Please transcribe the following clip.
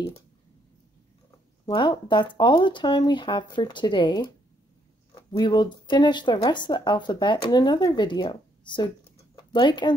Well, that's all the time we have for today. We will finish the rest of the alphabet in another video. So like and